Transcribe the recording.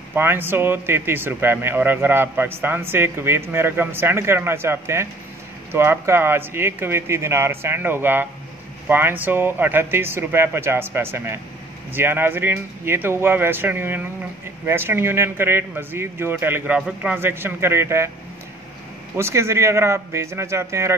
533 रुपये में। और अगर आप पाकिस्तान से कुवैत में रकम सेंड करना चाहते हैं तो आपका आज एक कुवैती दिनार सेंड होगा 538 रुपये 50 पैसे में। जी हाँ नाजरीन, ये तो हुआ वेस्टर्न यूनियन का रेट। मज़ीद जो टेलीग्राफिक ट्रांजैक्शन का रेट है उसके ज़रिए अगर आप भेजना चाहते हैं।